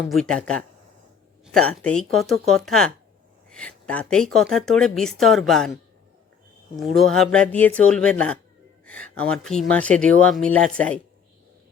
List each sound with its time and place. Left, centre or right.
0.1 s a woman's voice: centre
6.7 s a woman's voice: centre